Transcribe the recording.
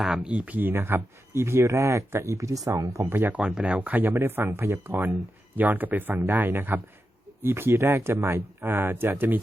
3 EP นะครับ EP แรกกับ EP ที่ 2 ผมพยากรณ์ไปแล้ว ใครยังไม่ได้ฟังพยากรณ์ย้อนกลับไปฟังได้นะครับ EP แรกจะหมาย จะมี